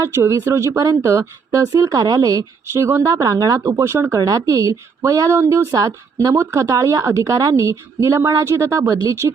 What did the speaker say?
24 रोजीपर्यंत तहसील कार्यालय श्रीगोंदा प्रांगणात उपोषण करण्यात येईल व या 2 दिवसात नमूद खताळ या अधिकाऱ्यांनी निलंबनाची तथा बदलीची.